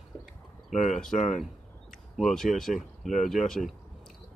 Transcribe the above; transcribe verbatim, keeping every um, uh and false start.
Larry Stanley, Little T H C, Little Jesse.